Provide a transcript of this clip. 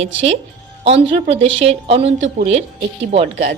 অন্ধ্রপ্রদেশের অনন্তপুরের একটি বটগাছ।